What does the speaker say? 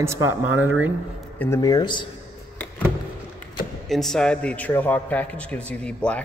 Spot monitoring in the mirrors. Inside, the Trailhawk package gives you the black